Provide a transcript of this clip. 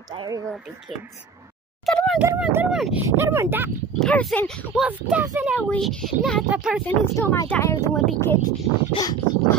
Diary of a Wimpy Kids. Gotta run, gotta run, gotta run, gotta run. That person was definitely not the person who stole my Diary of the Wimpy Kids.